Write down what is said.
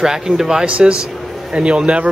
Tracking devices, and you'll never